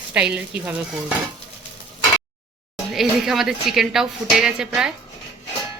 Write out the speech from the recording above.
স্টাইলের কীভাবে করব। এইদিকে আমাদের চিকেনটাও ফুটে গেছে প্রায়।